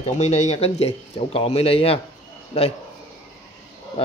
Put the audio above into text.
Chậu mini nha các anh chị, chậu cò mini ha. Đây.